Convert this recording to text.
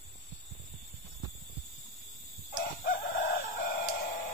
(no speech)